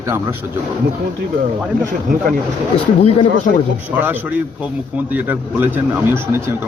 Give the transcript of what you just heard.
এটা আমরা সহ্য করব। মুখ্যমন্ত্রী পুলিশের ভূমিকা নিয়ে প্রশ্ন, এসপির ভূমিকা নিয়ে প্রশ্ন করেছেন। সরাসরি মুখ্যমন্ত্রী যেটা বলেছেন আমিও শুনেছি, আমি।